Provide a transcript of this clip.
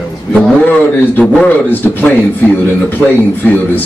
The world is the playing field, and the playing field is